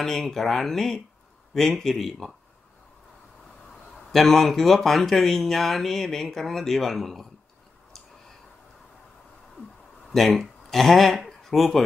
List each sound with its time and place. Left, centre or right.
0.0 s speech: centre
3.9 s speech: centre
10.1 s speech: centre